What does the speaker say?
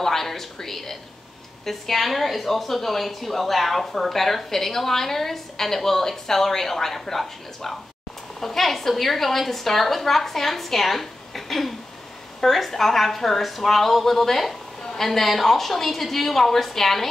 Aligners created. The scanner is also going to allow for better fitting aligners, and it will accelerate aligner production as well. Okay, so we are going to start with Roxanne's scan. First, I'll have her swallow a little bit, and then all she'll need to do while we're scanning